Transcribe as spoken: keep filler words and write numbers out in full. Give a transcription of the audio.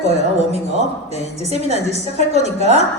거예요. 워밍업. 네, 이제 세미나 이제 시작할 거니까.